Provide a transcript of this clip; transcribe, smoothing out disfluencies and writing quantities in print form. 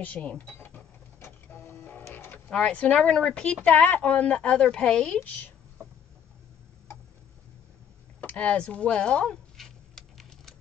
All right, so now we're going to repeat that on the other page as well.